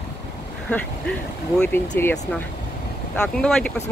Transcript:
Будет интересно. Так, ну давайте посмотрим.